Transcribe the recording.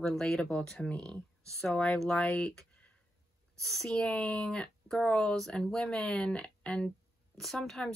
Relatable to me. So I like seeing girls and women and sometimes